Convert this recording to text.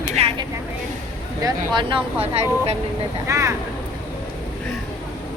เดี๋ยวขอน้องขอถ่ายรูปแป๊บนึงนะจ๊ะ จ้า